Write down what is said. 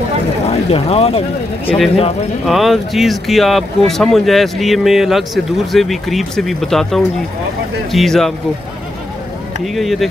ये देखें, हर चीज़ की आपको समझ आए, इसलिए मैं अलग से दूर से भी करीब से भी बताता हूँ जी चीज़ आपको, ठीक है। ये देखें।